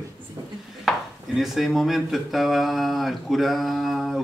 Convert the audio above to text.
En ese momento estaba el cura.